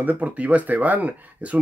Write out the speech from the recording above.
Deportiva, Esteban, es un